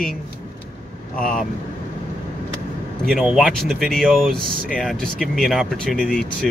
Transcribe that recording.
You know, watching the videos and just giving me an opportunity to